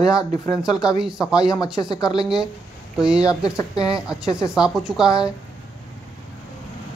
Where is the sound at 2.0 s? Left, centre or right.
Centre.